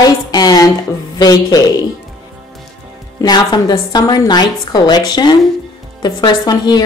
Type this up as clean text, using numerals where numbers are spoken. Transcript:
And Vacay. Now from the Summer Nights collection, the first one here.